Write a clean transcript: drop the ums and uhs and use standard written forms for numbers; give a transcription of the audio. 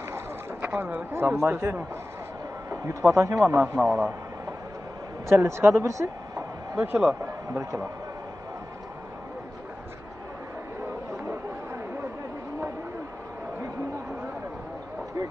Sambaki. YouTube atashim narx navolar. Necha chiqadi birisi? 1 kilo. 1 kilo.